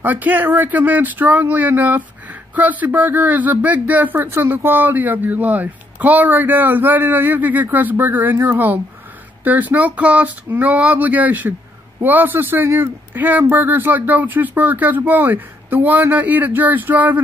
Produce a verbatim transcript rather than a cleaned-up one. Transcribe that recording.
I can't recommend strongly enough. Krusty Burger is a big difference in the quality of your life. Call right now and find out you can get Krusty Burger in your home. There's no cost, no obligation. We'll also send you hamburgers like double cheeseburger ketchup only, the one I eat at Jerry's Drive-In.